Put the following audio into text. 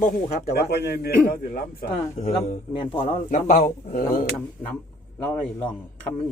บ่ฮู้ครับ แต่ว่า แต่พ่อใหญ่เมียเราสิล้ำสั ลำแม่นพอแล้ว น้ำเปล่า น้ำเราเลยลองคำมัน